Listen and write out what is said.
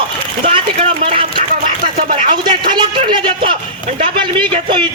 जा तिकडं मराम का वाचा समोर. अगोदर कलेक्टरला देतो आणि डबल मी घेतो.